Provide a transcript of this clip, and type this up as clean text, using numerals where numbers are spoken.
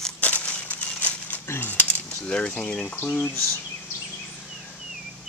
This is everything it includes.